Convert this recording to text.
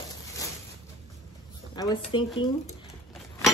I was thinking.